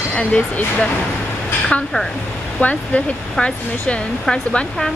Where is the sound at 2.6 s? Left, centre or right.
Centre.